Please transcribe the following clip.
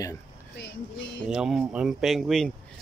Yan. Penguin. Yung penguin.